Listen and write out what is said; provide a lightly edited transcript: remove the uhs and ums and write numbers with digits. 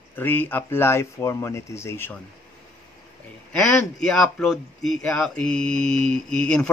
Reapply for monetization. Okay. And i-upload, i-inform.